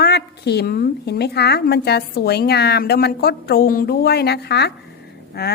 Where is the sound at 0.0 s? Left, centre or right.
Left.